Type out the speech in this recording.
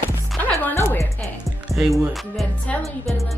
I'm not going nowhere. Hey. Hey, what? You better tell him. You better let